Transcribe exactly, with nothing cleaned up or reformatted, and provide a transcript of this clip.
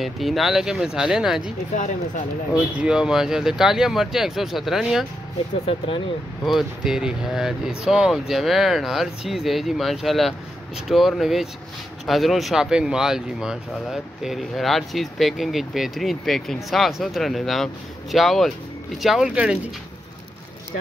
ती नाल के मसाले ना जी? ये सारे मसाले। ओ जी माशाअल्लाह। कालियां मिर्चां एक सौ सत्रह नहीं है? एक सौ सत्रह नहीं है। ओ तेरी खैर जी, सौंफ जमैन हर चीज़ है जी माशाअल्लाह। स्टोर ने विच हज़रत शॉपिंग माल जी माशाअल्लाह तेरी खैर, हर चीज़ पैकिंग बेहतरीन पैकिंग, साफ सुथरा निज़ाम। चावल, ये चावल केड़े जी?